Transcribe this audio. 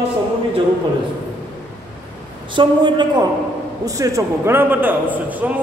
સમૂહની જરૂર પડે છે. સમૂહ એટલે કોણ? ઉત્સેચકો, ઘણા બધા ઉત્સેચકો. સમૂહ.